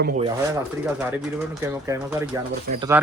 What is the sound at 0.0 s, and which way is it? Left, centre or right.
Speech, right.